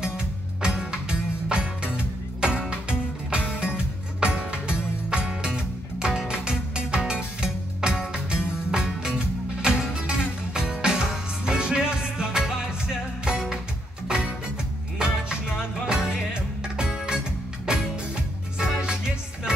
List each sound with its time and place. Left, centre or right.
0.0 s music: right